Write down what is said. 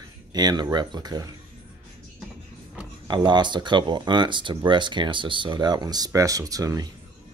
And the replica. I lost a couple aunts to breast cancer, so that one's special to me.